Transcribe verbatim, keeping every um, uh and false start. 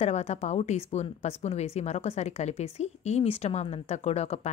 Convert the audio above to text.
తర్వాత పావు tea spoon పసుపును వేసి మరొకసారి కలిపేసి ఈ మిశ్రమాన్నంతా కూడా ఒక